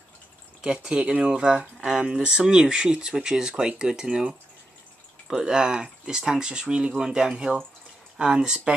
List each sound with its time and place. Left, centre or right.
0.6 s speech: centre